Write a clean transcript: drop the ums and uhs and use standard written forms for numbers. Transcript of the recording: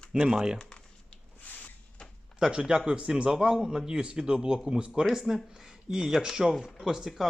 Немає. Так що дякую всім за увагу. Надіюсь, відео було комусь корисне. І якщо когось цікаво,